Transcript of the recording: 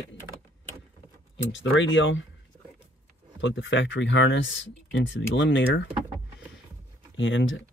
Into the radio, plug the factory harness into the Eliminator, and